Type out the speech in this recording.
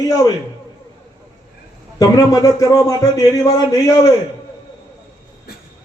આવે. તમને મદદ કરવા માટે ડેરીવાળા નહીં આવે.